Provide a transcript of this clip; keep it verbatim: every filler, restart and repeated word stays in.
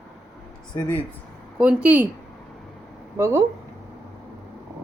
Series. कोणती बघू?